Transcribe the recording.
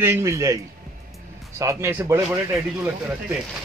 Range मिल जाएगी। साथ में ऐसे बड़े बड़े टेडी जो रखते हैं।